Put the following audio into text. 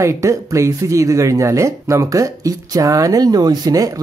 ആയിട്ട് പ്ലേസ് ചെയ്ത് കഴിഞ്ഞാൽ നമുക്ക് ഈ ചാനൽ നോയ്സിനെ